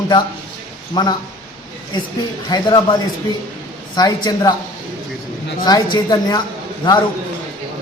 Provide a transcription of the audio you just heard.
మన SP, Hyderabad SP Sai Chaitanya గారు.